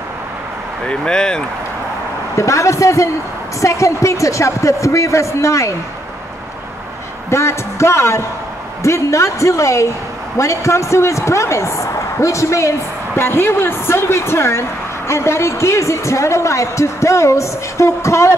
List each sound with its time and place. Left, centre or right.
0.8 s speech: centre
2.3 s a woman's voice: left
7.2 s a woman's voice: left